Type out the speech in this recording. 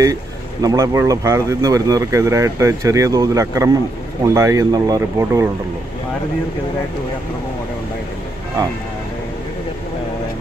നമ്മളെപ്പോലുള്ള ഭാരതത്തിൽ നിന്ന് വരുന്നവർക്കെതിരായിട്ട് ചെറിയ തോതിൽ അക്രമം ഉണ്ടായി എന്നുള്ള റിപ്പോർട്ടുകളുണ്ടല്ലോ. ഭാരതീയർക്കെതിരായിട്ട് ഒരു അക്രമവും അവിടെ ഉണ്ടായിട്ടില്ല.